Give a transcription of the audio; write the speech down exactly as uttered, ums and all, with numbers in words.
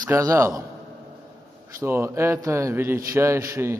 Сказал, что это величайший.